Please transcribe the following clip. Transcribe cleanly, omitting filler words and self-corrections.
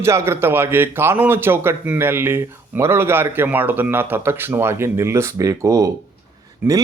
ಜಾಗೃತವಾಗಿ ಕಾನೂನು ಚೌಕಟ್ಟಿನಲ್ಲಿ ಮರಳುಗಾರಿಕೆ ಮಾಡೋದನ್ನು ತತ್ಕ್ಷಣವಾಗಿ ನಿಲ್ಲಿಸಬೇಕು.